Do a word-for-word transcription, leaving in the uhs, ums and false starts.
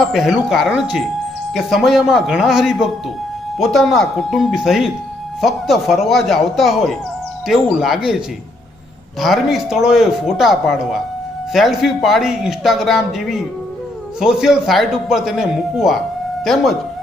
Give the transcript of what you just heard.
પહેલું કારણ છે કે સમયમાં ઘણા હરિભક્તો પોતાના કુટુંબ સહિત ફક્ત ફરવા જ આવતા હોય તેવું લાગે છે. ધાર્મિક સ્થળોએ ફોટા પાડવા, સેલ્ફી પાડી ઇન્સ્ટાગ્રામ જેવી સોશિયલ સાઇટ ઉપર તેને મૂકવા તેમજ.